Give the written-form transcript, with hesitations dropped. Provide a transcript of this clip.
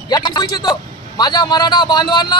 या इच्छितो माझ्या मराठा बांधवांना.